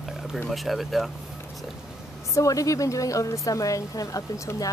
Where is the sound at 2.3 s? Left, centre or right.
Left.